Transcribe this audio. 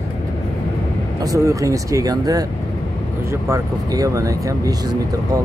Rosa uyqungiz kelganda уже парковка ga mana ekan 500 metr qoldi.